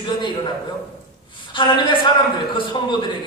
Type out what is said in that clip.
주변에 일어나고요. 하나님의 사람들, 그 성도들에게.